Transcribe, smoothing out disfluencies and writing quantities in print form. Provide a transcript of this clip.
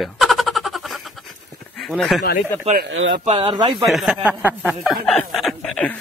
उन्हें संभाली तो पर रजाई पाई।